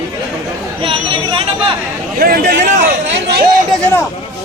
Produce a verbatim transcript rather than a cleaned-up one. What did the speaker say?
ఏ వెంకటేశనా? ఏ వెంకటేశనా?